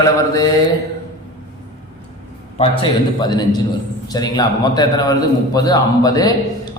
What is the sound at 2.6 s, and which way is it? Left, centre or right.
A man's voice, centre.